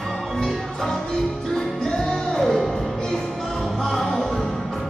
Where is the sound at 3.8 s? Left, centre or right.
Centre.